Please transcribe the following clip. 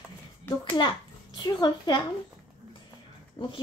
Donc là, tu refermes. Donc